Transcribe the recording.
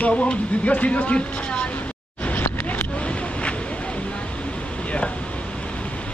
Yeah.